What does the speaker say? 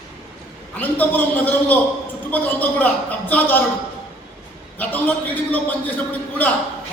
అనంతపురం నగరంలో చుట్టుపక్కలంతా కూడా కబ్జాదారుడు. గతంలో టీడీపీలో పనిచేసినప్పటికి కూడా.